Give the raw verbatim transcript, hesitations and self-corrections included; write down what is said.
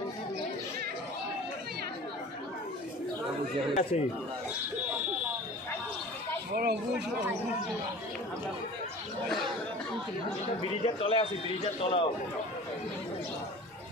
আছে। ব্রিজের তলে আছি, ব্রিজের তলা।